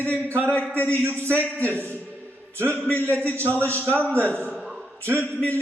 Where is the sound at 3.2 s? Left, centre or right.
Left.